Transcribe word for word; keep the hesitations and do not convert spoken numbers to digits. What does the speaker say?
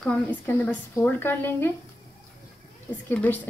को हम इसके अंदर बस फोल्ड कर लेंगे, इसके बिट्स।